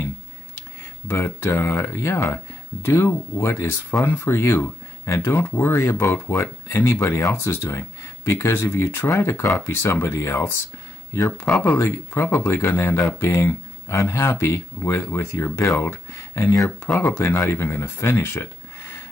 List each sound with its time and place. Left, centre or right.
1.0 s speech: left
11.6 s speech: left